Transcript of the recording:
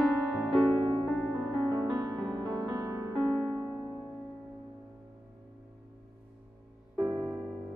(no speech)